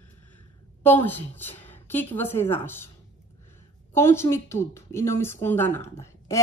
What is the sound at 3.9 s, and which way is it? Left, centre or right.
A woman's voice, centre.